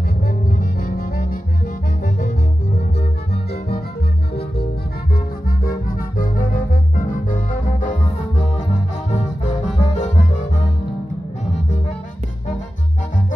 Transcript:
(no speech)